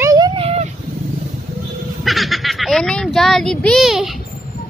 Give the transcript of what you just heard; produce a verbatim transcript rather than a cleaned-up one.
Ayan na. Ayan na yung Jollibee.